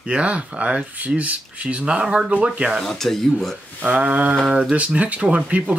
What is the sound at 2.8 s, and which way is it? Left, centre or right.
Speech, centre.